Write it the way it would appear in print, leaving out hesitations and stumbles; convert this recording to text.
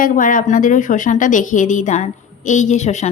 একবার আপনাদের ওই শ্মশানটা দেখিয়ে দিই, দাঁড়ান। এই যে শ্মশান।